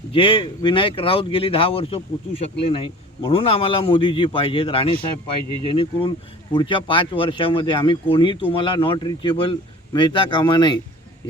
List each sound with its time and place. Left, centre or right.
0.1 s speech: left